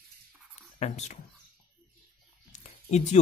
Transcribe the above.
Armstrong. Ezio.